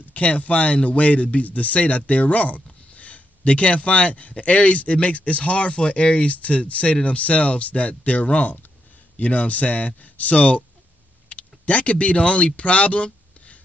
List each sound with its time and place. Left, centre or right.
0.1 s speech: left